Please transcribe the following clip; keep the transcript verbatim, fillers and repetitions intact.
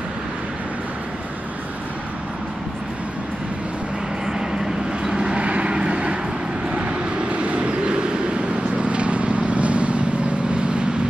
(no speech)